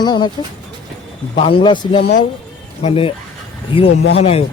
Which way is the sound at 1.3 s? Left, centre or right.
Left.